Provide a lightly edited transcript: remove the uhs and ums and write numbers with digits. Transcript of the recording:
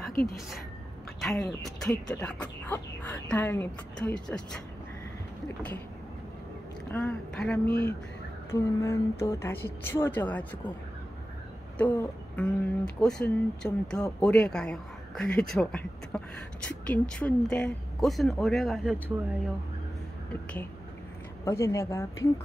확인했어요. 다행히 붙어 있더라고. 다행히 붙어 있었어. 이렇게. 아, 바람이 불면 또 다시 추워져 가지고 또 꽃은 좀 더 오래 가요. 그게 좋아요. 또 춥긴 추운데 꽃은 오래 가서 좋아요. 이렇게 어제 내가 핑크.